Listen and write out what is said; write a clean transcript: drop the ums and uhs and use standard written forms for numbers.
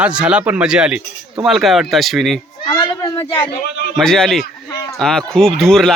आज झाला पण मजा आली. तुम्हाला काय वाटतं अश्विनी? आम्हाला पण मजा आली. मजा आली. हा, खूप धूर.